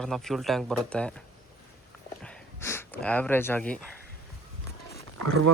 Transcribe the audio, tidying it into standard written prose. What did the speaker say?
Fuel tank ಬರುತ್ತೆ average ಆಗಿ.